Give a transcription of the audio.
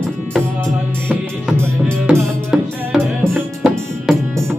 Kaleshwar भव शरणं।